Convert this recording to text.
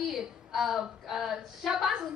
Shah Abbas.